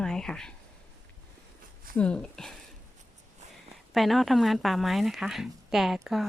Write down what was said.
ไม้ค่ะ นี่ แฟนอ้อทำงานป่าไม้นะคะ แกก็